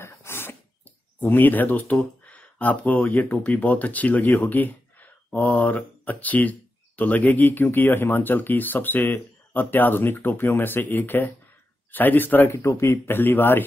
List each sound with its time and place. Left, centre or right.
0.0 s a sound: left
1.2 s speech: left
12.5 s speech: left